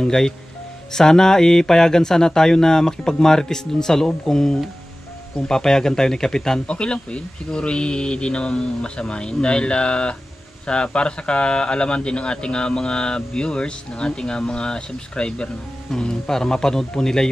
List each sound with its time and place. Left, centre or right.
0.0 s speech: centre